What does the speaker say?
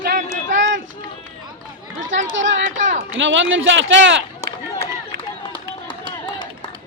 ಇನ್ನ 1 ನಿಮಿಷ ಅಷ್ಟೇ.